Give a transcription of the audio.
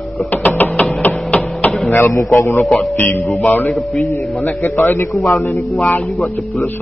Ngelmu kok ngono kok dinggo maune kepiye? Nek ketoke niku waune niku ayu kok jebul.